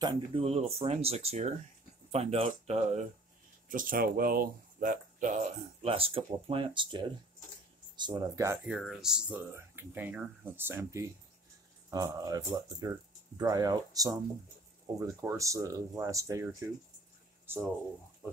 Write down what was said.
Time to do a little forensics here, find out just how well that last couple of plants did. So what I've got here is the container that's empty. I've let the dirt dry out some over the course of the last day or two. So